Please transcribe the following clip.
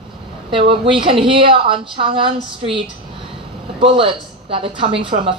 We can hear on Chang'an Street the bullets that are coming from a